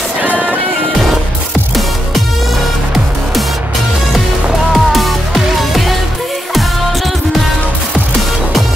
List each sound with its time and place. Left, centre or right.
0.2 s music: right
4.7 s music: centre